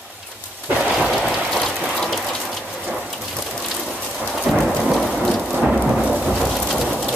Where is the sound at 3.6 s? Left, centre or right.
Centre.